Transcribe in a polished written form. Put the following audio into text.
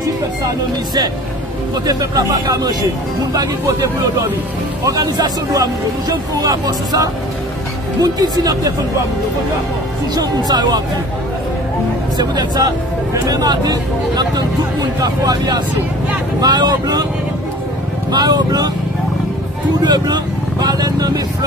Si pèp sa nan mizè, kote pèp la pa ka manje, moun pa gen kote pou yo dòmi. Òganizasyon dwa moun yo, nou janm fè yon rapò sou sa? Moun ki di n ap defann dwa moun yo, kot rapò sou jan moun sa yo ap viv? Se poutèt sa, demen maten, n ap tann tout moun Kafou Aviyasyon. Mayo blan, mayo blan, tou de blan, balèn nan men, flè.